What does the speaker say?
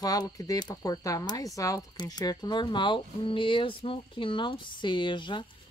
Falo que dê para cortar mais alto que o enxerto normal, mesmo que não seja.